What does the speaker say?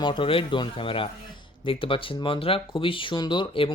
মোটরের drone camera. দেখতে পাচ্ছেন বন্ধুরা, খুবই সুন্দর এবং।